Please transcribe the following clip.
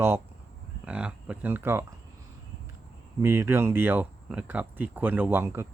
อก นะเพราะฉะนั้นก็ มีเรื่องเดียวนะครับที่ควรระวังก็